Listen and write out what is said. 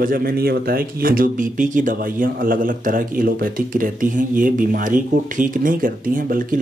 वजह मैंने ये बताया कि ये जो बीपी की दवाइयाँ अलग अलग तरह की एलोपैथिक की रहती हैं, ये बीमारी को ठीक नहीं करती हैं बल्कि।